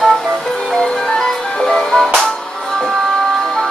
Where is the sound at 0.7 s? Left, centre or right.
Left.